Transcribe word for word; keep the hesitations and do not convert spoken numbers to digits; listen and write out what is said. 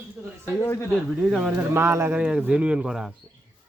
এই ওই যে দেড় ভিডিও আমার মাল আগারে জেনুইন করা আছে।